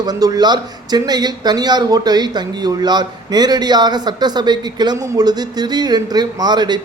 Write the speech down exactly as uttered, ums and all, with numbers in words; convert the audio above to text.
வந்துள்ளார். சென்னையில் தனியார் ஓட்டலில் தங்கியுள்ளார். நேரடியாக சட்டசபைக்கு கிளம்பும் பொழுது திடீரென்று மாரடைப்பு.